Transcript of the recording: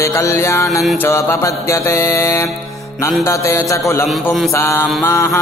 कल्याणम् चोपपद्यते। नन्दते च कुलम् पुंसाम्।